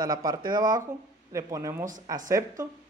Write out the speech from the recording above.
A la parte de abajo le ponemos acepto.